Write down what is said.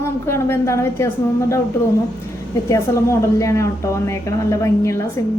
നമുക്ക് കാണുമ്പോൾ എന്താണ് വ്യത്യാസം എന്ന് ഡൗട്ട് തോന്നും. വ്യത്യാസമുള്ള മോഡലിലാണ് കേട്ടോ വന്നേക്കണം. നല്ല ഭംഗിയുള്ള.